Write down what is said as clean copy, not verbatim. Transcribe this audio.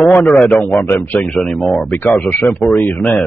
Wonder I don't want them things anymore, because the simple reason